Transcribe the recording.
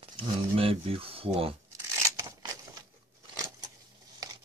And maybe 4.